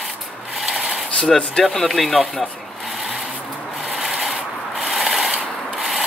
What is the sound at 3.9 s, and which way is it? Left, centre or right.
Rub, centre.